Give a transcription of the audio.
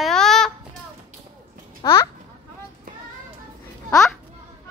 어? 어?